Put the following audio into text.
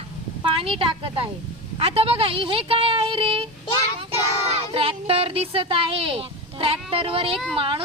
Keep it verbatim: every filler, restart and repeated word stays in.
पाणी टाकत आहे. आता बघा, हे काय आहे रे? ट्रॅक्टर दिसत आहे. ट्रॅक्टरवर एक माणूस.